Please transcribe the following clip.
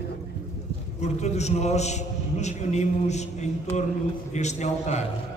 Por todos nós nos reunimos em torno deste altar.